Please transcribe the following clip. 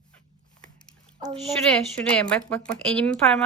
Allah. Şuraya şuraya bak bak bak, elimin parmağı.